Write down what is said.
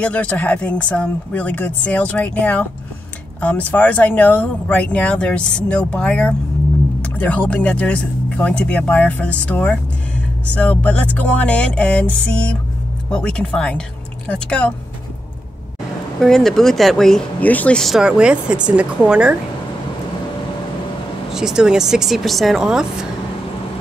Dealers are having some really good sales right now. As far as I know, right now there's no buyer. They're hoping that there's going to be a buyer for the store. But let's go on in and see what we can find. Let's go. We're in the booth that we usually start with. It's in the corner. She's doing a 60% off.